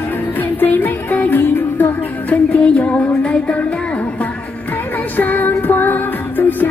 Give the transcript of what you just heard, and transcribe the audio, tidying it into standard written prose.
天最美的云朵，春天又来到了花开满山坡，走向。